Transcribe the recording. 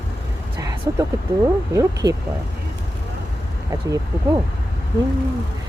자, 소토크도 이렇게 예뻐요. 아주 예쁘고.